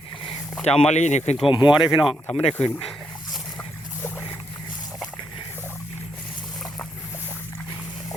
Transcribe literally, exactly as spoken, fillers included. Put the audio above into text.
เจ้ามะลินี่ขึ้นท่วมหัวได้พี่น้องทำไม่ได้ขึ้น